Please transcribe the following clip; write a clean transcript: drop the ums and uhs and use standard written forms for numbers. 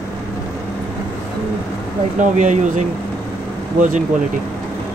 Right now we are using virgin quality.